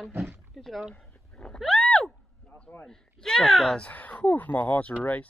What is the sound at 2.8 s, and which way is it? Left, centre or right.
Speech, centre.